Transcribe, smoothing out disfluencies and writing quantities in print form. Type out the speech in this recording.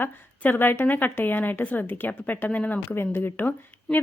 ചെറുതായിട്ട് തന്നെ കട്ട് ചെയ്യാനായിട്ട് ശ്രദ്ധിക്കുക. അപ്പോൾ പെട്ടെന്ന് തന്നെ നമുക്ക് വെന്ത് കിട്ടും. ഇനി